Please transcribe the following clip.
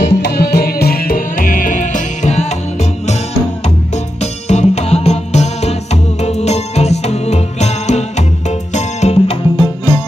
Suka-suka.